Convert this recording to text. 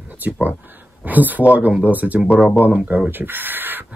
Типа с флагом, да, с этим барабаном, короче.